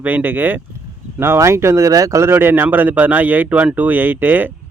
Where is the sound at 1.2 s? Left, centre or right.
Right.